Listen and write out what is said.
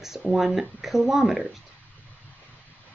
1 kilometers.